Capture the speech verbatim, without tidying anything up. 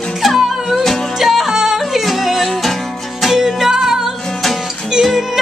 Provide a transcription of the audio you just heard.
Come down here. You know, you